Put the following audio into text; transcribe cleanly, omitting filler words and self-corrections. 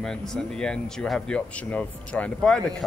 At the end, you have the option of trying to buy the